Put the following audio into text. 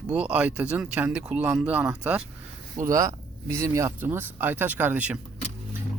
Bu Aytaç'ın kendi kullandığı anahtar. Bu da bizim yaptığımız. Aytaç kardeşim.